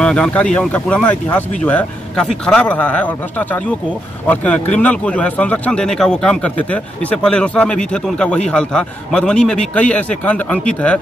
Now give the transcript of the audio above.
जानकारी है, उनका पुराना इतिहास भी जो है काफ़ी खराब रहा है और भ्रष्टाचारियों को और क्रिमिनल को जो है संरक्षण देने का वो काम करते थे। इससे पहले रोसड़ा में भी थे तो उनका वही हाल था। मधुबनी में भी कई ऐसे कांड अंकित है।